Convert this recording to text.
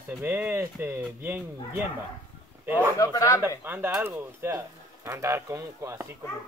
Se ve bien, bien va. Pero no, anda algo, o sea, andar así como.